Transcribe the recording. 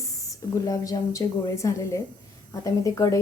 गुलाबजामचे गोळे झालेले आहेत. आता मी ते कढई.